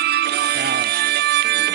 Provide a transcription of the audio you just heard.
Sawa.